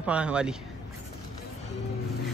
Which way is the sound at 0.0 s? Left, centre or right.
Centre.